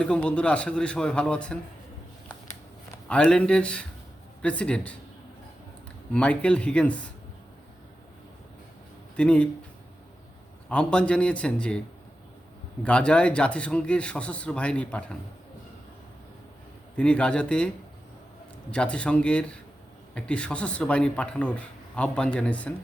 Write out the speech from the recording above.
আলাইকুম বন্ধুরা, আশা করি সবাই ভালো আছেন। আয়ারল্যান্ডের প্রেসিডেন্ট মাইকেল হিগিন্স তিনি আহ্বান জানিয়েছেন যে গাজায় জাতিসংঘের সশস্ত্র বাহিনী পাঠান। তিনি গাজাতে জাতিসংঘের একটি সশস্ত্র বাহিনী পাঠানোর আহ্বান জানিয়েছেন।